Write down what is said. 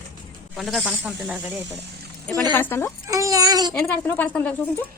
పండుగ పనస్తాం తిన్నారు, రెడీ అయిపోయాడు. ఏ పండు పనస్తాను? ఎందుకు ఆడుతున్నావు? పనస్తాం చూపించు.